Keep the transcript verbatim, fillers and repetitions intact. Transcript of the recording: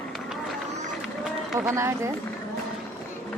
Baba nerede?